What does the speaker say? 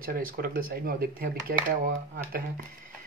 चलो इसको रख दे साइड में और देखते हैं अभी क्या क्या हुआ आते हैं।